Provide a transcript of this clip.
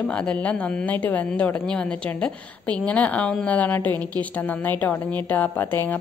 അതെല്ലാം നന്നായിട്ട് വെന്തുടഞ്ഞ് വന്നിട്ടുണ്ട്. അപ്പോൾ ഇങ്ങനെ ആവുന്നതാണ് കേട്ടോ എനിക്കിഷ്ടം. നന്നായിട്ട് ഉടഞ്ഞിട്ട് ആ തേങ്ങ.